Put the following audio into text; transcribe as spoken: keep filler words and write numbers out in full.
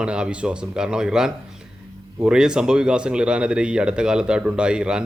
ആ വിശ്വാസം. കാരണം ഇറാൻ കുറേ സംഭവവികാസങ്ങൾ ഇറാനെതിരെ ഈ അടുത്ത കാലത്തായിട്ടുണ്ടായി. ഇറാൻ.